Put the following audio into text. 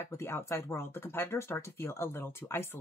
With the outside world, the competitors start to feel a little too isolated.